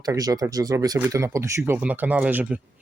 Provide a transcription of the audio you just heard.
Także zrobię sobie to na podnośniku albo na kanale, żeby.